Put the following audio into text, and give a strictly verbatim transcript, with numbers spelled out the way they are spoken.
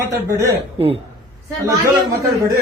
ಮಾತಾಡ್ಬೇಡಿ. ಹ್ಮ್. Sir. ಅಲ್ಲ, ಜೋರಾಗಿ ಮಾತಾಡ್ಬೇಡಿ.